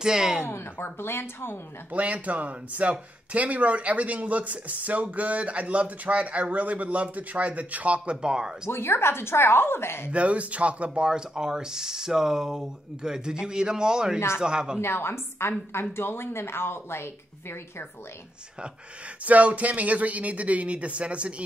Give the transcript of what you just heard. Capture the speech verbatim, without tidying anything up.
Or Blantone. Blantone. So Tammy wrote, everything looks so good. I'd love to try it. I really would love to try the chocolate bars. Well, you're about to try all of it. Those chocolate bars are so good. Did you eat them all or do you still have them? No, I'm, I'm, I'm doling them out like very carefully. So, so Tammy, here's what you need to do. You need to send us an email.